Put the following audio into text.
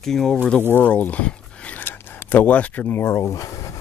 Looking over the world, the Western world.